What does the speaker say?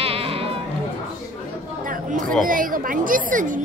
나 엄마 근데 나 이거 만질 수 있.